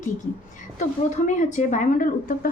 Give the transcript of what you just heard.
কি কি? তো প্রথমে হচ্ছে বায়ুমণ্ডল উত্তপ্ত।